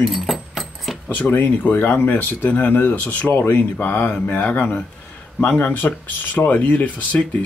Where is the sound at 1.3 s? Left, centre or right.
Left.